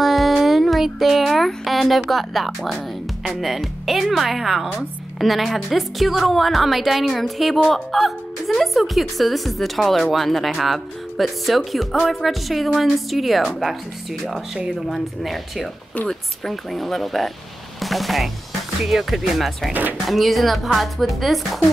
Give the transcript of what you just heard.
One right there, and I've got that one. And then in my house, and then I have this cute little one on my dining room table. Oh, isn't it so cute? So this is the taller one that I have, but so cute. Oh, I forgot to show you the one in the studio. Back to the studio, I'll show you the ones in there too. Ooh, it's sprinkling a little bit. Okay, studio could be a mess right now. I'm using the pots with this cool